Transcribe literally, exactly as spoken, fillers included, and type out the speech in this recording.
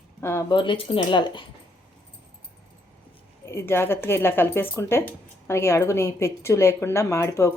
బోర్లిచ్చుకుని వెళ్ళాలి. జాగ్రత్తగా ఇలా కలిపేసుకుంటే మనకి అడుగుని పెచ్చు లేకుండా మాడిపోకుండా.